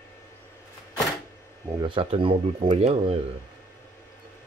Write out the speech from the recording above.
Bon, il y a certainement d'autres moyens, hein.